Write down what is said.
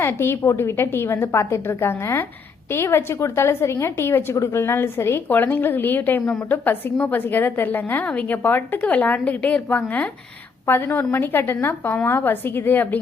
Tea போட்டு விட்டால் tea வந்து பார்த்துட்டு இருக்காங்க. டீ வச்சு கொடுத்தாலும் சரிங்க, டீ வச்சு கொடுக்கலனாலும் சரி, குழந்தைங்களுக்கு லீவ் டைமில் மட்டும் பசிக்குமோ பசிக்காத தெரிலங்க. அவங்க பாட்டுக்கு விளாண்டுக்கிட்டே இருப்பாங்க. 11 மணிக்காட்டம் தான் பசிக்குது.